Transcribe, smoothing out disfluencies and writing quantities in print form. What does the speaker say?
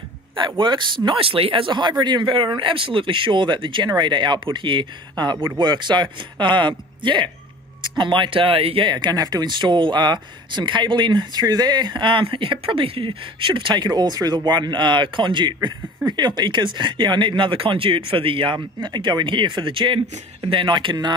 That works nicely as a hybrid inverter. I'm absolutely sure that the generator output here would work. So, yeah, I might, going to have to install some cabling through there. Yeah, probably should have taken it all through the one conduit, really, because, yeah, I need another conduit for the, go in here for the gen, and then I can